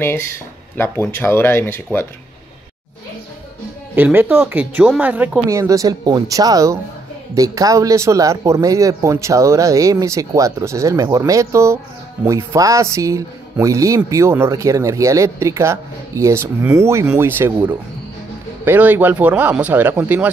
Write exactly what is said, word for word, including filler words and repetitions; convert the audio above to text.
Es la ponchadora de M C cuatro. El método que yo más recomiendo es el ponchado de cable solar por medio de ponchadora de M C cuatro. Es el mejor método, muy fácil, muy limpio, no requiere energía eléctrica y es muy muy seguro. Pero de igual forma vamos a ver a continuación.